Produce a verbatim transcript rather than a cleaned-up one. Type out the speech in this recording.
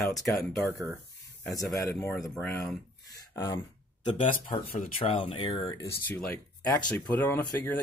How it's gotten darker as I've added more of the brown. Um, the best part for the trial and error is to like actually put it on a figure that